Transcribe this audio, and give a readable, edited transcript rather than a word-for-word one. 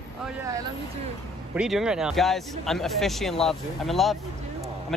Oh yeah, I love you too. What are you doing right now? Guys, I'm officially in love. I'm in love. I'm